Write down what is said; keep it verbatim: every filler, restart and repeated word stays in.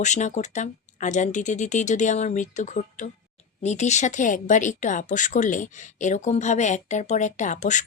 না করতাম, আজান দিতে দিতেই যদি আমার মৃত্যু ঘটত। নীতির সাথে একবার একটু আপোষ করলে এরকমভাবে একটার পর একটা আপোষ।